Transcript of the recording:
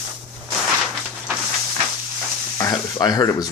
I heard it was